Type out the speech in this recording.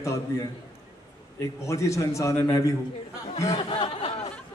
आदमी है, एक बहुत ही अच्छा इंसान है, मैं भी हूँ।